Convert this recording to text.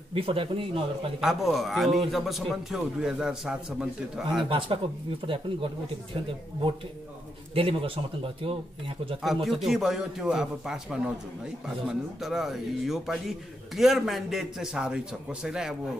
Before that पनि नगरपालिका। अब हामी जबसम्म थियो 2007सम्म त्यो त भाजपाको बिफोर that पनि गर्नु त्यो थियो नि त, भोट दिल्लीमा गएर समर्थन भएको थियो यहाँको जति। त्यो के भयो त्यो अब पासमा नजाउँ है, पासमा नजाउँ। तर योपालि क्लियर म्यान्डेट चाहिँ साह्रै छ कसैलाई अब।